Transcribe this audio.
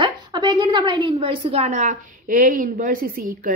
അപ്പൊ എങ്ങനെ നമ്മൾ അതിന് ഇൻവേഴ്സ് കാണുക? A inverse is equal.